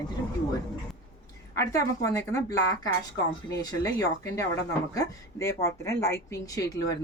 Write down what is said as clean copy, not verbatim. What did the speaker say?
View വരുന്നത്. അടുത്ത നമുക്ക് വന്നേക്കുന്ന ബ്ലാക്ക് ആഷ് കോമ്പിനേഷനിൽ യോക്കിന്റെ അവിടെ നമുക്ക് ഇതേപോലെ തന്നെ ലൈറ്റ് പിങ്ക് ഷെയ്ഡിൽ വരുന്ന.